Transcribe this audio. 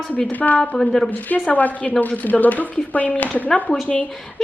Sobie dwa, bo będę robić dwie sałatki, jedną wrzucę do lodówki w pojemniczek na później,